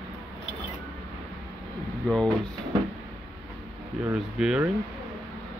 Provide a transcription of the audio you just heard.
It goes, here is bearing.